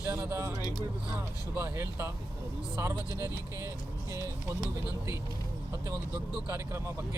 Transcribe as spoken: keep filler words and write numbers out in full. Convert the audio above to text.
ಮಧ್ಯಾಹ್ನದ ಶುಭ ಹೇಳ್ತಾ, ಸಾರ್ವಜನಿಕರಿಗೆ ಒಂದು ವಿನಂತಿ ಮತ್ತು ಒಂದು ದೊಡ್ಡ ಕಾರ್ಯಕ್ರಮ ಬಗ್ಗೆ.